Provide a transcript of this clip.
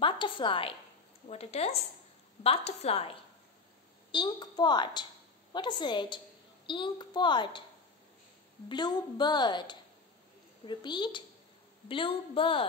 Butterfly. What it is? Butterfly. Ink pot. What is it? Ink pot. Blue bird. Repeat. Blue bird.